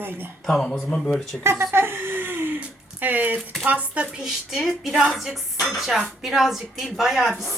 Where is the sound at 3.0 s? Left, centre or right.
Right.